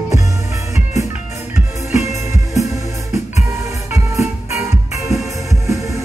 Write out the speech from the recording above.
(no speech)